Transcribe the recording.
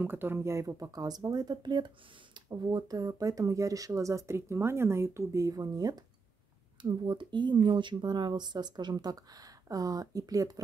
Котором я его показывала, этот плед. Вот, поэтому я решила заострить внимание, на ютубе его нет. Вот, и мне очень понравился, скажем так, и плед в